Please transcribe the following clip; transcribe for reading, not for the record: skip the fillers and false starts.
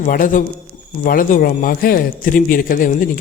வலதுபுறமாக திரும்பி இருக்கிறதை வந்து நீங்கள்.